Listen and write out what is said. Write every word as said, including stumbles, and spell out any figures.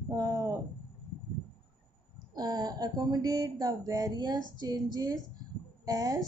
uh, uh, accommodate the various changes as.